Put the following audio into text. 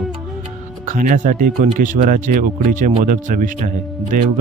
खाण्यासाठी कुणकेश्वराचे उकडीचे मोदक चविष्ट आहे. देवगड.